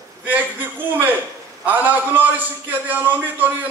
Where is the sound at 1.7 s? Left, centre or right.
Right.